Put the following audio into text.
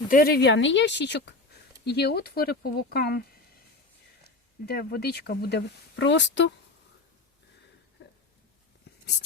Дерев'яний ящичок, є отвори по бокам, де водичка буде просто.